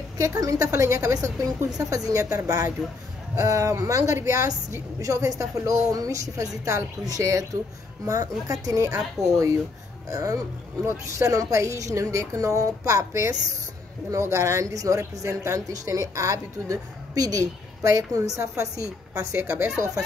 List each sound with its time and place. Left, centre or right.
0.2 s a woman's voice: right